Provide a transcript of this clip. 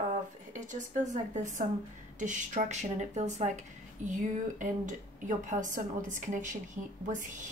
It just feels like there's some destruction, and it feels like you and your person or this connection was